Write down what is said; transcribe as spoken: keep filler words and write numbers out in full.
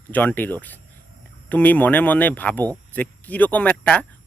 Jonty Rhodes. তুমি মনে মনে ভাবো যে কীরকম একটা।